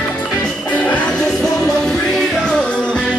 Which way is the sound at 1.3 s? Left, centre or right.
Centre.